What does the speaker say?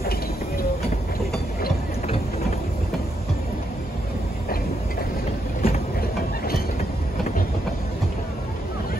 (no speech)